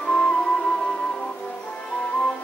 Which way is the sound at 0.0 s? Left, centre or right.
Left.